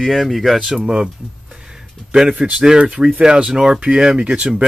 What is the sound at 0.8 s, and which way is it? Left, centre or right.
Speech, right.